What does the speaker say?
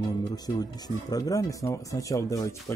Номеру сегодняшней программе. Сначала давайте.